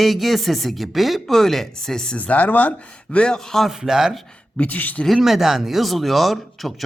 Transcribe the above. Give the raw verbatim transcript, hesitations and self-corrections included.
G sesi gibi böyle sessizler var ve harfler bitiştirilmeden yazılıyor. Çok çok.